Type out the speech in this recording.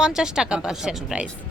50 টাকা পাচ্ছেন প্রাইস।